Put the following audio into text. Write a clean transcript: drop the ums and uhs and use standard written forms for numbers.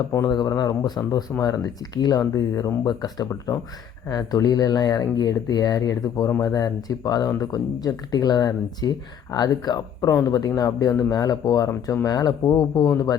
போனதுக்கப்புறம் தான் ரொம்ப சந்தோஷமாக இருந்துச்சு. கீழே வந்து ரொம்ப கஷ்டப்பட்டுட்டோம். தொழிலெல்லாம் இறங்கி எடுத்து ஏறி எடுத்து போகிற மாதிரி தான் இருந்துச்சு. பாதை வந்து கொஞ்சம் கிரிட்டிக்கலாக தான் இருந்துச்சு. அதுக்கப்புறம் வந்து பார்த்திங்கன்னா அப்படியே வந்து மேலே போக ஆரம்பித்தோம். மேலே போக போக வந்து.